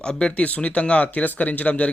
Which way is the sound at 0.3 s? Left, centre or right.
Left.